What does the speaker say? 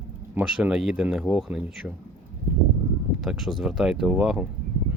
Машина їде, не глохне, нічого. Так що звертайте увагу.